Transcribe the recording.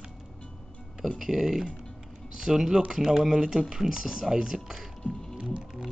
Okay. So look, now I'm a little Princess Isaac.